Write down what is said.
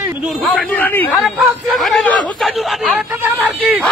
নূর হুসাইন নুরানি। আরে পাঁচ। আমি নূর হুসাইন নুরানি। আরে আমার কি?